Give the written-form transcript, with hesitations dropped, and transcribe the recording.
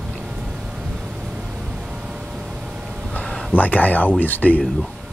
Like I always do.